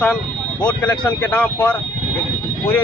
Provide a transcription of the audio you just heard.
Vote collection के नाम पर पूरे।